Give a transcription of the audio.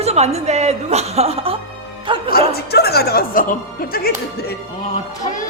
그래서 봤는데 누가 바로 직전에 가져갔어. 도착했는데. 아, 참.